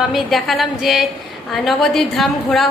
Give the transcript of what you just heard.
আমি দেখালাম যে নবদ্বীপ ধাম ঘোরা।